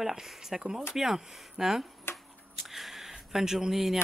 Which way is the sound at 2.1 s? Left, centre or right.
Left.